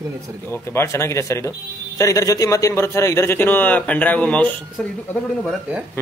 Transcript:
Screen ಐತೆ sir ಇದು. Okay, ಭಾಳ ಚೆನ್ನಾಗಿದೆ ಸರ್ ಇದು. ಸರ್, ಇದರ ಜೊತೆ ಮತ್ತೇನು ಬರುತ್ತೆ ಸರ್? ಇದರ ಜೊತೆನೂ pen drive, mouse? Sir, ಇದು ಅದರ ಜೋಡಿನೂ ಬರುತ್ತೆ.